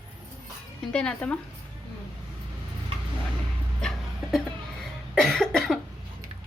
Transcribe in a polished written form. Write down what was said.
ఇంతేనా అత్తమ్మ?